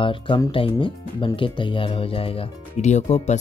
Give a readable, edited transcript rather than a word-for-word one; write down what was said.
और कम टाइम में बनके तैयार हो जाएगा। वीडियो को।